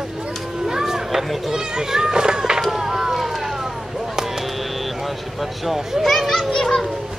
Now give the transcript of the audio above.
À mon tour de piocher. Et moi, j'ai pas de chance.